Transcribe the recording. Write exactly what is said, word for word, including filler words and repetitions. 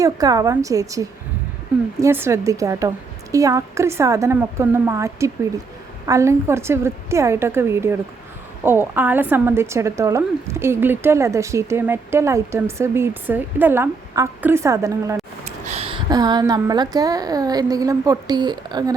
ഒക്കെ ആവാം ചേച്ചി, ഞാൻ ശ്രദ്ധിക്കാം കേട്ടോ. ഈ ആക്രി സാധനമൊക്കെ ഒന്ന് മാറ്റിപ്പിടി, അല്ലെങ്കിൽ കുറച്ച് വൃത്തിയായിട്ടൊക്കെ വീഡിയോ എടുക്കും. ഓ, ആളെ സംബന്ധിച്ചിടത്തോളം ഈ glitter leather sheet, metal items, beads ഇതെല്ലാം ആക്രി സാധനങ്ങളാണ്. നമ്മളൊക്കെ എന്തെങ്കിലും പൊട്ടി അങ്ങനെ.